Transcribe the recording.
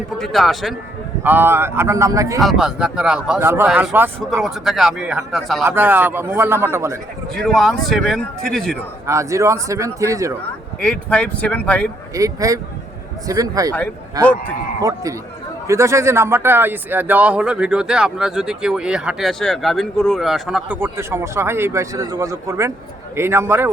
পট্টিতে আসেন। আপনার নাম নাকি? আলফাজ, ডাক্তার আলফাজ। আলফাজ। 17 বছর থেকে আমি হাটটা চালাই। আপনার মোবাইল নাম্বারটা বলেন। 01730। হ্যাঁ, 01730। 8575। 8575। 5 43। 43। প্রিয় দর্শক, যে নাম্বারটা দেওয়া হলো ভিডিওতে, আপনারা যদি কেউ এই হাটে এসে গাভিন গরু শনাক্ত করতে সমস্যা হয়, এই ভাইয়ের সাথে যোগাযোগ করবেন এই নাম্বারে।